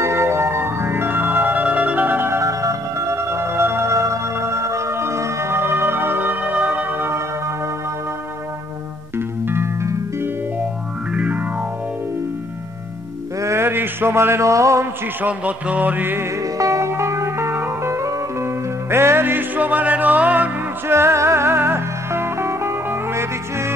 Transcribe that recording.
Per il suo male non ci son dottori, per il suo male non c'è medicina.